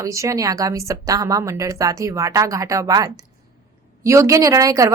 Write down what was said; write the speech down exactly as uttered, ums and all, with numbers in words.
આવી છે અને આગામી સપ્તાહમાં મંડળ સાથે વાટાઘાટા બાદ યોગ્ય નિર્ણય કરવા.